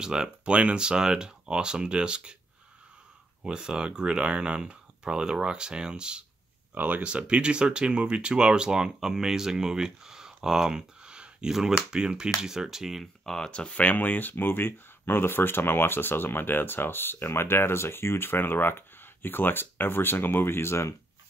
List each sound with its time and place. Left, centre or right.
0.0 s speech: centre
3.4 s speech: centre
6.7 s speech: right
7.0 s speech: right
13.0 s speech: centre
13.5 s speech: left
14.3 s speech: left